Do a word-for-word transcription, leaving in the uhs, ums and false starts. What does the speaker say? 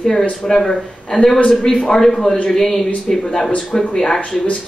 Theorist, whatever. And there was a brief article in a Jordanian newspaper that was quickly actually was.